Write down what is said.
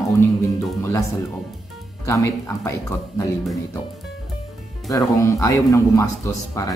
Awning window mula sa loob gamit ang paikot na lever na ito. Pero kung ayaw mo nang gumastos para